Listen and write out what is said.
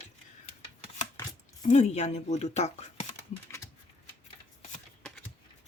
Ну і я не буду так.